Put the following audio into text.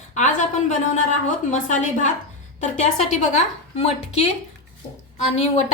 आज आपण बनवणार आहोत मसाले भात. तर त्यासाठी बघा मटकी आणि.